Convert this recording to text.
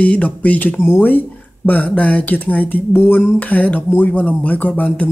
12.1 បាទដែលជាថ្ងៃទី4ខែ11 2018គាត់បាន។